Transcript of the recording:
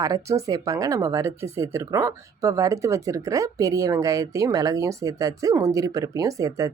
அரைச்சும் சேர்ப்பாங்க, நம்ம வறுத்து சேர்த்துருக்குறோம். இப்போ வறுத்து வச்சுருக்கிற பெரிய வெங்காயத்தையும் மிளகையும் சேர்த்தாச்சு, முந்திரி பருப்பையும் சேர்த்தாச்சு.